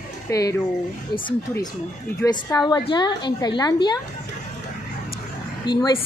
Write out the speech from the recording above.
Pero es un turismo. Y yo he estado allá en Tailandia y no es